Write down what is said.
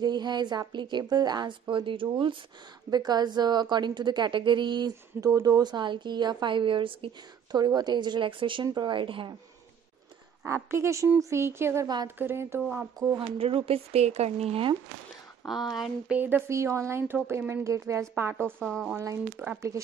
गई है is applicable as per the rules, because according to the category 2-2 साल की या 5 इयर्स की थोड़ी बहुत age relaxation provide है। एप्लीकेशन फ़ी की अगर बात करें तो आपको 100 रुपीज़ पे करनी है and pay the fee online through payment gateway as part of online application।